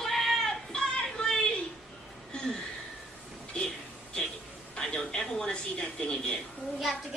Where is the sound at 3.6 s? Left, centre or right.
Left.